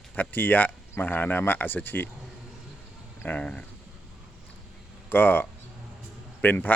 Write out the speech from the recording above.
ภัททิยะมหานามะอัสสชิ ก็ เป็นพระ